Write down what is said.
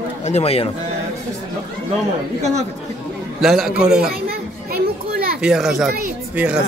عندي مي أنا. No more. You can have it. لا لا، كولا لا. هاي مو كولا. فيها غازات، فيها غازات.